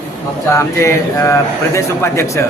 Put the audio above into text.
आमचे प्रदेश उपाध्यक्ष.